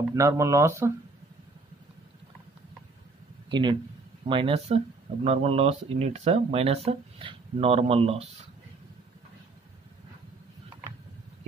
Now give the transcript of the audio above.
Abnormal loss unit minus abnormal loss units minus normal loss.